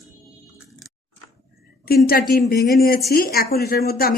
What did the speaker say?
3টা ডিম ভেঙে নিয়েছি। এখন এটার মধ্যে আমি